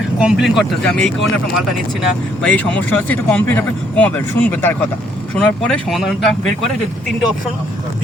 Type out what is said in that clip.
Complain করতে যে আমি এই কারণে আপনার মালটা নিচ্ছি না বা এই সমস্যা হচ্ছে, এটা কমপ্লেন আপনি কমাবেন, শুনবেন তার কথা, শোনার পরে সমাধানটা বের করে যে তিনটে অপশন।